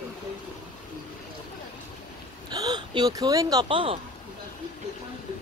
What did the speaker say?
이거 교회인가 봐.